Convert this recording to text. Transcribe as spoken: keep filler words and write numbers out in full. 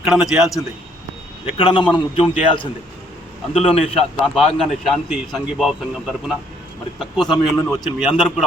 ఎక్కడన్నా చేయాల్సిందే, ఎక్కడన్నా మనం ఉద్యమం చేయాల్సిందే. అందులోనే శా- దాని భాగంగానే శాంతి సంఘీభావ సంఘం తరపున మరి తక్కువ సమయంలోనే వచ్చిన మీ అందరూ కూడా.